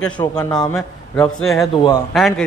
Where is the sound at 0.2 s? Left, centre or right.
Centre.